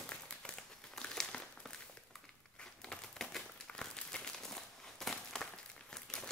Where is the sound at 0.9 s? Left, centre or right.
Centre.